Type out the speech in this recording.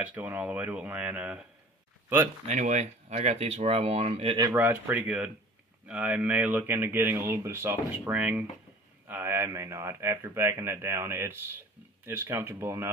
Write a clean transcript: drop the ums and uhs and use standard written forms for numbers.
It's going all the way to Atlanta. But anyway, I got these where I want them. It rides pretty good. I may look into getting a little bit of softer spring. I may not. After backing that down, it's comfortable enough.